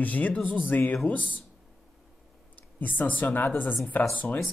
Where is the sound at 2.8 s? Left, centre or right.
Left.